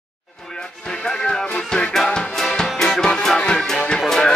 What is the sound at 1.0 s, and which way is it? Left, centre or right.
Music, centre.